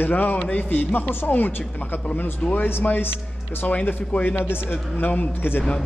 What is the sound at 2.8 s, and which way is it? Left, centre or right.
Speech, left.